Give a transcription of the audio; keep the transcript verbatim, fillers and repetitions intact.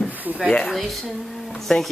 Yeah. Congratulations. Thank you.